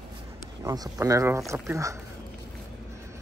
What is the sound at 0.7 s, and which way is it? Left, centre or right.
Speech, centre.